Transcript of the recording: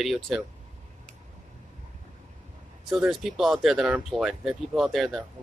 Video 2. So there's people out there that are unemployed. There are people out there that are